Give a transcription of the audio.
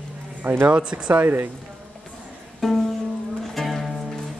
I know it's exciting.